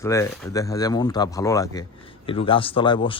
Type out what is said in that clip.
দেখা যায় মনটা ভালো লাগে। একটু গাছতলায় বসে।